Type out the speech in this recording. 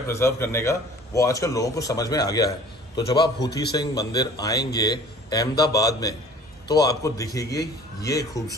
Preserve करने का, वो आजकल लोगों को समझ में आ गया है। तो जब आप हुथी सिंह मंदिर आएंगे अहमदाबाद में तो आपको दिखेगी ये खूबसूरत।